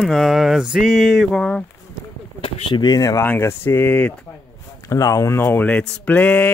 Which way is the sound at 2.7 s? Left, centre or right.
Left.